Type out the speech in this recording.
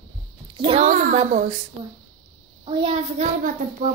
Get all the bubbles. Oh yeah, I forgot about the bubbles.